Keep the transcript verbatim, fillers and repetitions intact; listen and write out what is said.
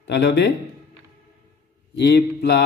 তাহলে হবে এ প্লাস।